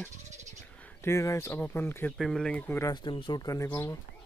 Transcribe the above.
ठीक है गाइस, अब अपन खेत पे मिलेंगे क्योंकि रास्ते में शूट कर नहीं पाऊँगा।